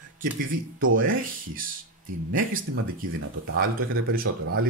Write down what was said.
Και επειδή το έχεις, την έχεις τη μαντική δυνατότητα, άλλοι το έχετε περισσότερο, άλλοι